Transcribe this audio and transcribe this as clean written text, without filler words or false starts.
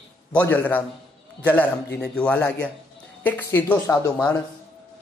ભોજલરામ જલારામજીને જોવા લાગ્યા. એક સીધો સાદો માણસ.